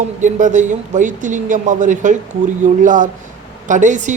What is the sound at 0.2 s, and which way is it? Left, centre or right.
Speech, right.